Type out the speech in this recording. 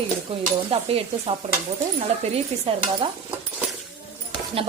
இருக்கும். இதை வந்து அப்படியே எடுத்து சாப்பிட்ற போது நல்லா பெரிய பீஸாக இருந்தால் தான் நம்ம.